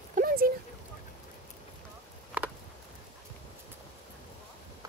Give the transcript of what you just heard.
Come on, Xena.